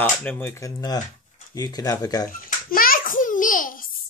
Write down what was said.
Up, then we can you can have a go. Michael Miss.